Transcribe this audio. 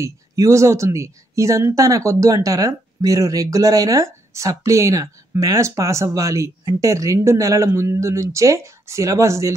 Use అవుతుంది. ఇదంతా నాకు వద్దు అంటారా? మీరు రెగ్యులర్ అయినా సప్లీ అయినా మ్యాథ్స్ పాస్ అవ్వాలి అంటే 2 నెలల ముందు నుంచే సిలబస్.